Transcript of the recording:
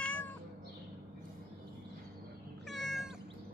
(no speech)